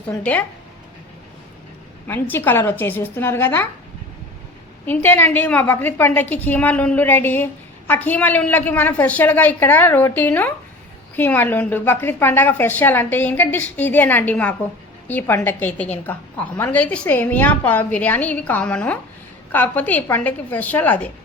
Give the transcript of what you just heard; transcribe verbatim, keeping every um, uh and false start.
చూస్తుంటే మంచి కలర్ వచ్చేసి చూస్తున్నారు కదా. ఇంతేనండి, మా బక్రీద్ పండగకి కీమా లుండ్లు రెడీ. ఆ కీమా లుండ్లకి మనం స్పెషల్గా ఇక్కడ రోటీను కీమా లుండు. బక్రీద్ పండగ స్పెషల్ అంటే ఇంకా డిష్ ఇదేనండి మాకు ఈ పండగకి అయితే. ఇంకా కామన్గా అయితే సేమియా, బిర్యానీ ఇవి కామను. కాకపోతే ఈ పండగకి స్పెషల్ అదే.